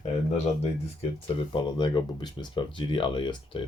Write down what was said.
na żadnej dyskietce wypalonego, bo byśmy sprawdzili, ale jest tutaj.